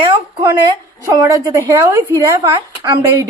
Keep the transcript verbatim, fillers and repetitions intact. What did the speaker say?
ওখানে সময়টা যাতে হ্যাঁ ওই ফিরে পায়, আমরা এই।